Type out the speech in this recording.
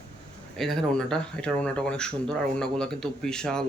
এই দেখেন ওড়নাটা, এটার ওড়নাটা অনেক সুন্দর। আর ওড়নাগুলো কিন্তু বিশাল।